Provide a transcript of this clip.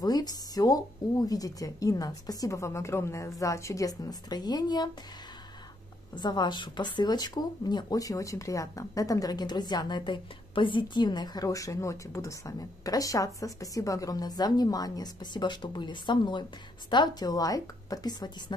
Вы все увидите. Инна, спасибо вам огромное за чудесное настроение, за вашу посылочку. Мне очень-очень приятно. На этом, дорогие друзья, на этой позитивной, хорошей ноте буду с вами прощаться. Спасибо огромное за внимание. Спасибо, что были со мной. Ставьте лайк, подписывайтесь на